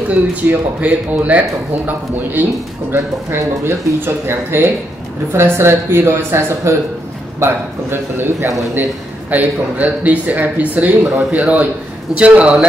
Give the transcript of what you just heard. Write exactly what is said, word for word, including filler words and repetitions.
គឺជាប្រភេទ O L E D ទំហំដប់ប្រាំមួយអ៊ីង កម្រិតបង្ហាញរបស់វា ពីរចុចប្រាំ K refresh rate ពីររយសែសិប Hz បាទ កម្រិតពន្លឺប្រាំរយ nit ហើយកម្រិត D C I P បី មួយរយភាគរយ។ អញ្ចឹង។